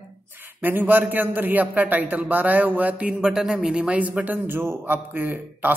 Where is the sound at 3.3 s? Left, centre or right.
Centre.